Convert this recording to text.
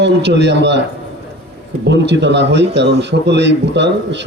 অঞ্চলে আমরা বঞ্চিত না হই, কারণ সকলেই ভোটার।